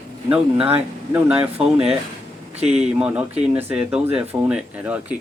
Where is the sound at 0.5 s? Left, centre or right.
Right.